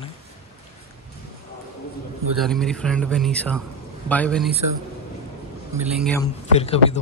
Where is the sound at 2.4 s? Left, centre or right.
Centre.